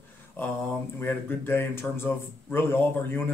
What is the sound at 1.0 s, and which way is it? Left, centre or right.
A man's voice, left.